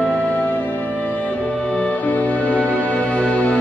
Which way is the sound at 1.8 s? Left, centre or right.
Left.